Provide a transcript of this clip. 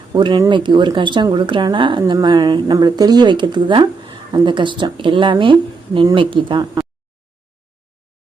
ஒரு நன்மைக்கு. ஒரு கஷ்டம் கொடுக்குறான்னா அந்த நம்மளை தெளிய வைக்கிறதுக்கு தான் அந்த கஷ்டம். எல்லாமே நன்மைக்கு தான்.